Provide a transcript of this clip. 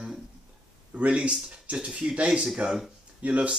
released just a few days ago, you'll have